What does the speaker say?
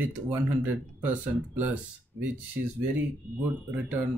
with 100% plus, which is very good return.